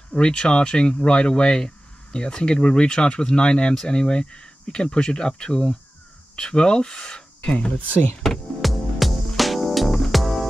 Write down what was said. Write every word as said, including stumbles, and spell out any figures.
Recharging right away. Yeah, I think it will recharge with nine amps anyway. We can push it up to twelve. Okay, let's see.